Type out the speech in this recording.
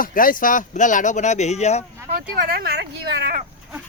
Guys, હા, બધા લાડવા બનાવવા બેસી ગયા. સૌથી વધારે મારા ઘી વાળા.